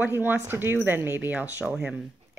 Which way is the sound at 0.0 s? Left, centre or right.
Right.